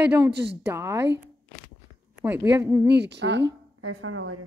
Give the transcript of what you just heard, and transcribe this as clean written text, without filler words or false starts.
I don't just die. Wait, we need a key? I found a lighter.